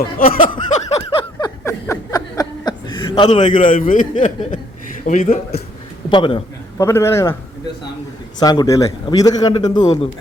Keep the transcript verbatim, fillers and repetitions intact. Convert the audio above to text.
അത് ഭയങ്കരമായി. അപ്പോൾ ഇത് ഉപ്പാപ്പനോ? ഉപ്പാപ്പന്റെ പേരെങ്ങനാ? സാംകുട്ടി അല്ലേ? അപ്പോൾ ഇതൊക്കെ കണ്ടിട്ട് എന്ത് തോന്നുന്നു?